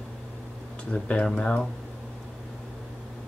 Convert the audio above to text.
to the bare metal.